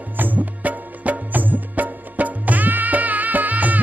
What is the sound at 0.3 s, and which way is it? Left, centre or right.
Music, right.